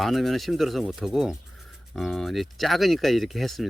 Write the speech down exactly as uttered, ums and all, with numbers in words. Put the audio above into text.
많으면 힘들어서 못하고, 어, 이제 작으니까 이렇게 했습니다.